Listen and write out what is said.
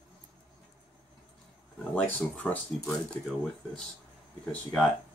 And I like some crusty bread to go with this because you got